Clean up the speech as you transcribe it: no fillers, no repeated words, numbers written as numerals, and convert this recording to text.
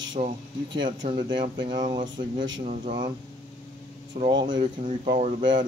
So you can't turn the damn thing on unless the ignition is on, so the alternator can repower the battery.